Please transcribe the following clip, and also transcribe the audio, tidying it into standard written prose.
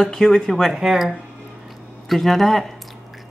Look cute with your wet hair. Did you know that?